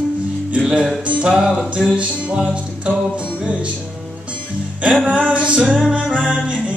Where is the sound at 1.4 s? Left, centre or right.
Centre.